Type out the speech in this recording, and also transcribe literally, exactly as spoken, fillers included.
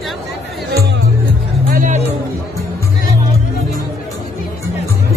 Ẹlẹ́nu.